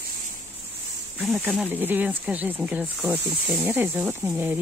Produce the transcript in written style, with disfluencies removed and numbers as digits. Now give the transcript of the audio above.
Вы на канале «Деревенская жизнь городского пенсионера», и зовут меня Ирина.